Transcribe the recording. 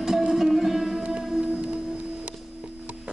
(no speech)